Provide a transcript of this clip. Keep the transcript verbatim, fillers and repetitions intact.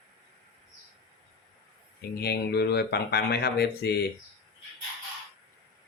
เฮงๆรวยๆ ปังๆไหมครับ FC.